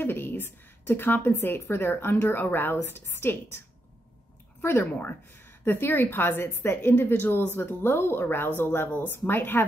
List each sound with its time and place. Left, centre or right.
0.0 s a woman's voice: left